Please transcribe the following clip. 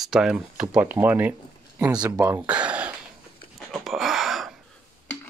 It's time to put money in the bank. Opa.